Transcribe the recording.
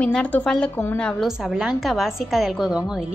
Combinar tu falda con una blusa blanca básica de algodón o de